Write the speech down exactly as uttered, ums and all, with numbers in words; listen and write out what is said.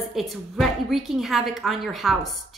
It's wreaking havoc on your house.